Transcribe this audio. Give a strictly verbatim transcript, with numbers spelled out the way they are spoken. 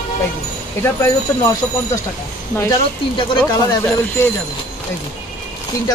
এই যে এটার প্রাইস হচ্ছে নয়শো পঞ্চাশ টাকা। এটারও তিনটা করে কালার অ্যাভেলেবেল পেয়ে যাবেন। এই যে তিনটা।